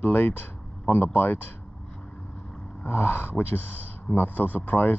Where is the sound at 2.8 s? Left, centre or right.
Left.